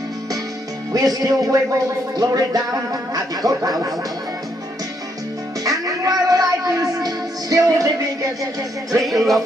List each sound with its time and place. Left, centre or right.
0.9 s music: right
5.6 s music: right
9.0 s speech: centre